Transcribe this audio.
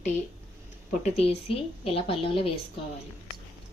పొట్టు తీసి ఇలా పళ్ళెంలో వేసుకోవాలి.